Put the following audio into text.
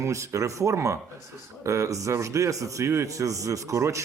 Чомусь реформа завжди асоціюється з скороченням.